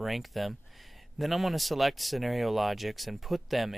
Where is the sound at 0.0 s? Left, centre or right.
Centre.